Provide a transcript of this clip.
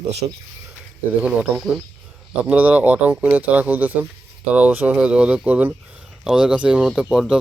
দর্শক, এই দেখুন অটাম কুইন। আপনারা যারা অটাম কুইনের চারা খুঁজতেছেন তারা অবশ্যই যোগাযোগ করবেন। আমাদের কাছে এই মুহূর্তে পর্যাপ্ত।